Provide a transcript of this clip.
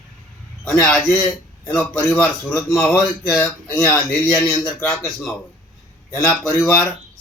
અને આજે એનો પરિવાર સુરતમાં હોય કે અહીંયા લીલિયાની અંદર ક્રાકસમાં હોય, એના પરિવાર.